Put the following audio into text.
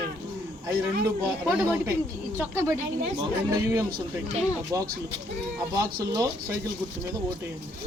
అవి రెండు ఉంటాయి, రెండు యూఎంస్ ఉంటాయి ఆ బాక్సులు. ఆ బాక్సుల్లో సైకిల్ గుర్తు మీద ఓటేయండి.